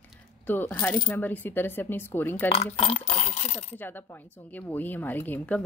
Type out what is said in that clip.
तो हर एक मेंबर इसी तरह से अपनी स्कोरिंग करेंगे फ्रेंड्स, और जिसके सबसे ज़्यादा पॉइंट्स होंगे वो ही हमारे गेम का।